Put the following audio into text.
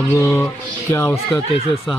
अब क्या उसका कैसे।